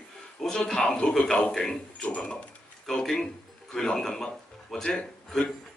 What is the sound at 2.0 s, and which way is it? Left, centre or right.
Speech, left.